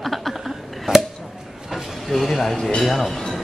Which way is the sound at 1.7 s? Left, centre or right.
Centre.